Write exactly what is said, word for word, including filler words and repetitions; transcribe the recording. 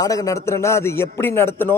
நாடகம் நடத்துறேன்னா அது எப்படி நடத்தணும்?